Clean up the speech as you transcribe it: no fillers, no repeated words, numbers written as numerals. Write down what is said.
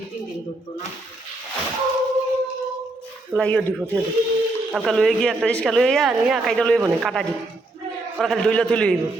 3 দিন ধরতো না। লাইও দিব, কালকা লয়ে গিয়ে একটা রিক্সা লইয়া নিয়া কাইটা লইব না, কাটা দি ওরা খালি ডইলা তুই লইব।